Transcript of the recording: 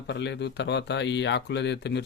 పర్లేదు. తర్వాత ఈ ఆకులు ఏదైతే మీరు